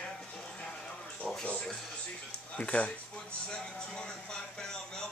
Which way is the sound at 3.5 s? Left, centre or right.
Centre.